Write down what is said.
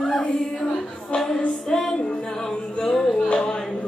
You first and I'm the one.